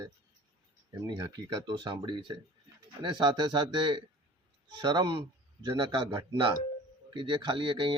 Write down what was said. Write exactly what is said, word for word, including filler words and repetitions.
એમની હકીકતો સાંભળી છે અને સાથે સાથે શરમજનક આ ઘટના કે જે ખાલી એક અહીંયા.